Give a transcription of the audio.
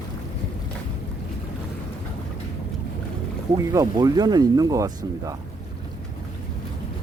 고기가 몰려는 있는 것 같습니다.